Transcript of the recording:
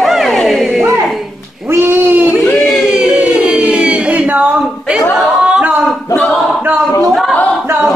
Oui. Oui. Et non. Et non. Non. Non. Non. Non. Non.